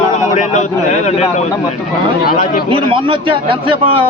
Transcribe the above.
3 ఏళ్ళు అవుతుంది, 2 ఏళ్ళు అవుతుంది. నేను మొన్న వచ్చా, ఎంతసేపు?